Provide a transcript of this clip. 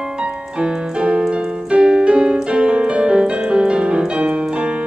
(no speech)